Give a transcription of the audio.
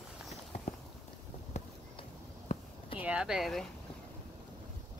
Yeah, baby.